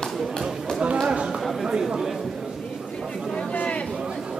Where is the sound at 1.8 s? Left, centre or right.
Centre.